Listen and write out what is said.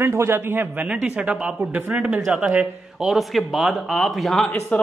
हो जाती हैं, वैनिटी सेटअप आपको डिफरेंट मिल जाता है। और उसके बाद आप यहाँ इस तरफ।